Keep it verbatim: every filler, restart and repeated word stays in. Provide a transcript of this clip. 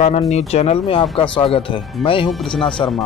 आनंद news channel में आपका स्वागत है। मैं हूं कृष्णा शर्मा।